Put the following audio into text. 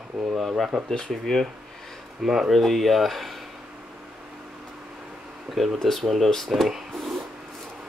We'll wrap up this review. I'm not really good with this Windows thing.